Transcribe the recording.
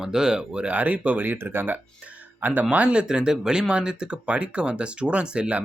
வந்து ஒரு அறிவிப்பை வெளியிட்டிருக்காங்க. அந்த மாநிலத்திலிருந்து வெளி மாநிலத்துக்கு படிக்க வந்த ஸ்டூடெண்ட்ஸ் எல்லாமே.